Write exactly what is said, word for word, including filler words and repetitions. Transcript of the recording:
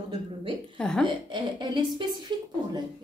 W, أها. Elle est spécifique pour l'œil.